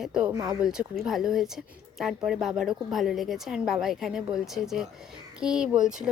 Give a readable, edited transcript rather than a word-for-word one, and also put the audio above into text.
তো মা বলছে খুবই ভালো হয়েছে। তারপরে বাবারও খুব ভালো লেগেছে। অ্যান্ড বাবা এখানে বলছে যে কি বলছিল।